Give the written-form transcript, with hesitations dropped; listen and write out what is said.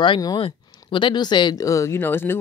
Right and one. But they do say, you know, it's new.